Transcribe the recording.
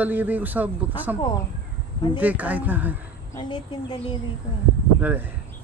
Daliri ko sa butas ng... Ako. Hindi, kahit na. Maliit yung daliri ko eh. Dali.